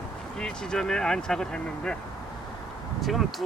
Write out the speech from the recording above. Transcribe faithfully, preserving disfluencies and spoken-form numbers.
이 지점에 안착을 했는데 지금 두